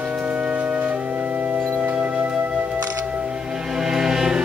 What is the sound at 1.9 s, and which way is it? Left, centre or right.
Music, centre.